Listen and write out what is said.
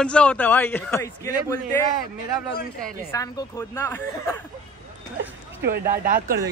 कौन सा होता है भाई? देखो, इसके लिए बोलते हैं मेरा ब्लॉगिंग स्टाइल है। किसान को खोदना। डार्क कर दो।